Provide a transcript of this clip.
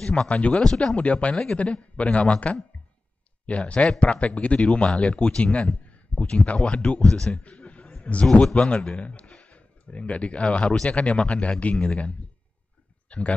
Makan juga lah sudah, mau diapain lagi tadi, pada nggak makan. Ya, saya praktek begitu di rumah, lihat kucing kan, kucing tawadu, zuhud banget ya. Nggak harusnya kan dia makan daging gitu kan. Dan